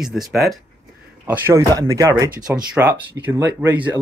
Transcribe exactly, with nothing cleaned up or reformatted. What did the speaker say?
This bed. I'll show you that in the garage. It's on straps. You can raise it a